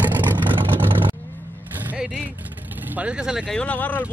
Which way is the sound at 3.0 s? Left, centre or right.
Centre.